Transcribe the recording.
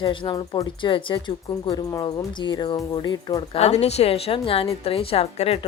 ശേഷം നമ്മൾ പൊടിച്ചു വെച്ച ചുക്കും കുരുമുളകും ജീരകവും കൂടി ഇട്ട് കൊടുക്കാം. അതിനുശേഷം ഞാൻ ഇത്രയും ശർക്കര ഇട്ട്